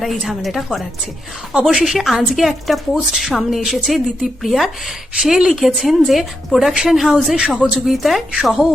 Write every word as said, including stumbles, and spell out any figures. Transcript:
এই ঝামেলাটা করাচ্ছে। অবশেষে আজকে একটা পোস্ট সামনে এসেছে দিতিপ্রিয়ার। সে লিখেছেন যে প্রোডাকশন হাউসের সহযোগিতায় সহ।